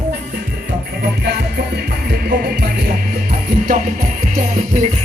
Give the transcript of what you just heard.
ตอบกระบอกได้คนมันเล่นโอมาเดียที่จ้องแจ้งคือ